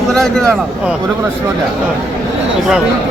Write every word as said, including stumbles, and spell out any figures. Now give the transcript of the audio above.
സുന്ദരമായിട്ട് കാണാം, ഒരു പ്രശ്നമില്ല. സൂപ്പറാണ്.